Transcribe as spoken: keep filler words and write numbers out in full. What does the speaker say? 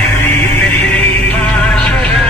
पहली बार।